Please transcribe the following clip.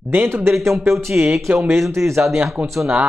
Dentro dele tem um Peltier, que é o mesmo utilizado em ar-condicionado,